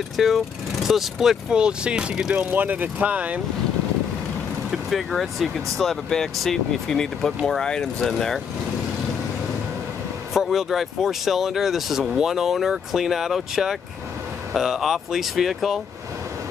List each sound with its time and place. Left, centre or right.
0.2 s speech: centre
1.6 s speech: centre
2.5 s speech: right
4.6 s speech: centre
10.3 s speech: centre